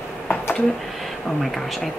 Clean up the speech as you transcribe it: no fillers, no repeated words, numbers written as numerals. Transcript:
Do it. Oh my gosh, I